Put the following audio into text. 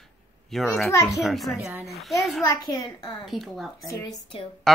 You're a raccoon person. Yeah, I know. There's raccoon people out there. Series too.